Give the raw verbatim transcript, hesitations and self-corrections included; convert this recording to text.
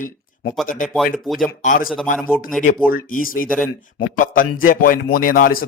മുപ്പത്തെട്ട് പോയിന്റ് പൂജ്യം ആറ് ശതമാനം വോട്ട് നേടിയപ്പോൾ ഇ ശ്രീധരൻ മുപ്പത്തഞ്ച് പോയിന്റ് മൂന്ന് നാല്.